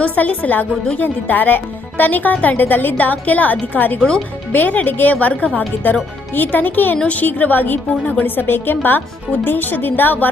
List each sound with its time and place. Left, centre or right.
0.0 s speech: left
5.2 s speech: left
6.3 s speech: left